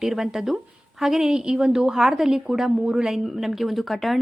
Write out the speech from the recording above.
ಇರುವಂಥದ್ದು. ಹಾಗೆಯೇ ಈ ಒಂದು ಹಾರದಲ್ಲಿ ಕೂಡ ಮೂರು ಲೈನ್ ನಮಗೆ ಒಂದು ಕಟರ್ನ್.